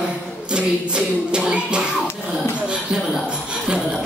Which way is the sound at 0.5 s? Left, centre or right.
Centre.